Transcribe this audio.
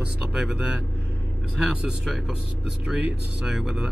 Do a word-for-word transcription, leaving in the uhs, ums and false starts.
Stop over there. There's houses straight across the street, so whether that